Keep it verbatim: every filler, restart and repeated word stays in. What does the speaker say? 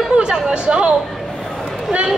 部长的时候，能。